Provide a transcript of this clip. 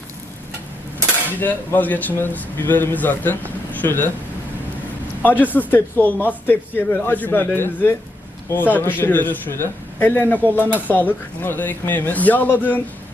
Bir de vazgeçilmez biberimiz zaten. Şöyle. Acısız tepsi olmaz. Tepsiye böyle acı biberlerimizi serpiştiriyoruz. Bolcana gönderiyoruz şöyle. Ellerine kollarına sağlık. Bunlar da ekmeğimiz. Yağladığın